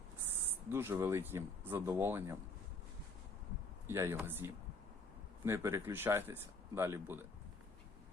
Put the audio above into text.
З дуже великим задоволенням я його з'їм. Не переключайтеся, далі буде.